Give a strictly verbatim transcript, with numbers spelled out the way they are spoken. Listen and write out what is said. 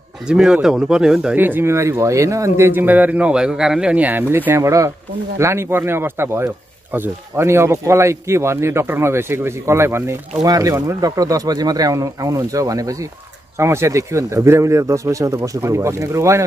जिम्मेवारी त हुनुपर्ने हो नि त, त्यही जिम्मेवारी भएन। अनि त्यही जिम्मेवारी नभएको कारणले अनि हामीले त्यहाँबाट लानी पर्ने अवस्था भयो। हजुर। अनि अब कसलाई के भन्ने, डाक्टर नभइसकेपछि कसलाई भन्ने, उहाँहरूले भन्नुभयो डाक्टर दस बजी मात्रै आउनु आउनुहुन्छ भनेपछि समस्या देखियो नि त। बिरामी लिएर दस बजीसम्म त बस्ने कुरो भएन। बस्ने कुरो भएन।